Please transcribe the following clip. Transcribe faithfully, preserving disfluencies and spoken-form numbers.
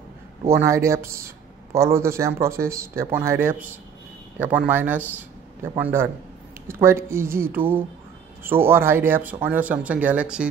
To unhide apps, follow the same process. Tap on hide apps, tap on minus, tap on done. It's quite easy to show or hide apps on your Samsung Galaxy.